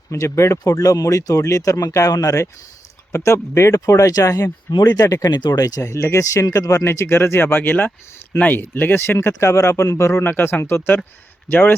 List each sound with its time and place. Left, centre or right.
0.1 s speech: left
0.6 s speech: left
3.2 s speech: left
5.8 s speech: left
6.3 s speech: left
6.8 s speech: left
9.2 s a man's voice: left